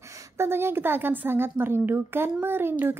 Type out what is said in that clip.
Tentunya kita akan sangat merindukan.